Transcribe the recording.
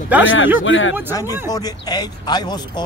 That's when your people went to 1948, I was.